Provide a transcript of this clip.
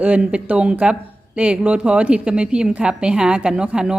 อิญไปตรงกับเลขรถพ่ออาทิตย์กับแม่พิมพ์ขับไปหากันเนาะค่ะเนาะ